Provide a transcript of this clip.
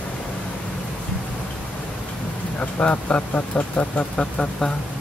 아빠, 아빠, 아빠, 아빠, 아빠, 아빠, 아빠, 아빠.